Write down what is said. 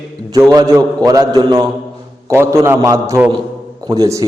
যোগাযোগ করার জন্য কত না মাধ্যম খুঁজেছি।